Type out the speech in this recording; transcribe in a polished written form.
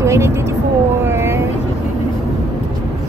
2024.